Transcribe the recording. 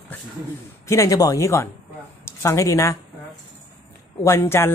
พี่นันจะบอกอย่างนี้ก่อน ฟังให้ดีนะ วันจันทร์